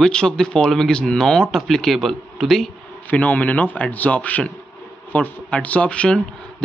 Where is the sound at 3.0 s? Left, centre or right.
Centre.